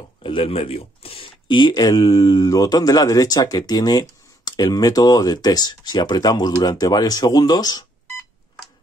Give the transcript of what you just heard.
El del medio. Y el botón de la derecha que tiene el método de test. Si apretamos durante varios segundos,